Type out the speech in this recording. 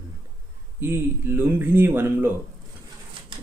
ఈ లుంబిని వనంలో.